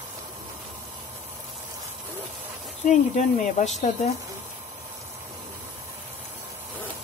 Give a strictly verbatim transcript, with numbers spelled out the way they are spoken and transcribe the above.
Rengi dönmeye başladı.